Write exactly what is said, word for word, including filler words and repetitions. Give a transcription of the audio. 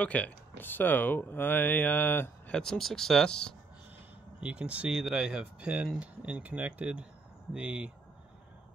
Okay, so I uh, had some success. You can see that I have pinned and connected the